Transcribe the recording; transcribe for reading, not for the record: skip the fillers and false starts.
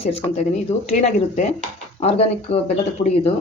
ಸೇರಿಸ್ಕೊತಾ ಇದ್ದೀನಿ. ಇದು ಕ್ಲೀನಾಗಿರುತ್ತೆ, ಆರ್ಗಾನಿಕ್ ಬೆಲ್ಲದ ಪುಡಿ ಇದು.